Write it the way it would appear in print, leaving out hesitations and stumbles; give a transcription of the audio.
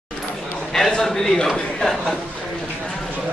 And it's on video.